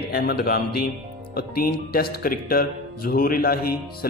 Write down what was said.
अहमद गामदी और 3 test cricketer ज़हूर इलाही,